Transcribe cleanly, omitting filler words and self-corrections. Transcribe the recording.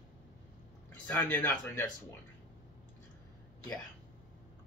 It's time to announce our next one. Yeah.